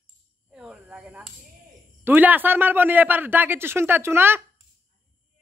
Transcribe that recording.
তুইলে আসার মারবো নি, এপার ডাকিচ্ছি শুনতে পাচ্ছু না?